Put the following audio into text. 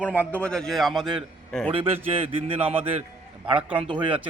মাধ্যমে যে আমাদের পরিবেশ যে দিন দিন আমাদের ভারাক্রান্ত হয়ে যাচ্ছে।